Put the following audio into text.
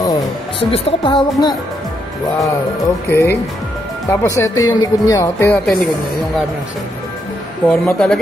Oh. So gusto ko pahawak nga. Wow, okay. Tapos ito yung likod niya. Oh. Ito yung likod niya, yung camera side. Forma talaga.